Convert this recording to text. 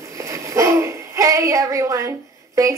Hey everyone, thanks.